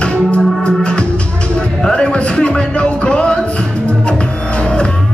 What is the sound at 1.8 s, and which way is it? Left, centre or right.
Music, centre.